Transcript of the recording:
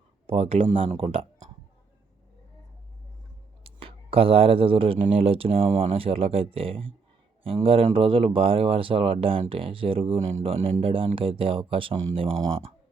పావు కిలో ఉందా అనుకుంటా. ఒక్కసారి అయితే చూడండి నీళ్ళు వచ్చినాయో మన చెర్లకైతే. ఇంకా 2 రోజులు భారీ వర్షాలు పడ్డాయంటే చెరువు నిండడానికి అయితే అవకాశం ఉంది మామ.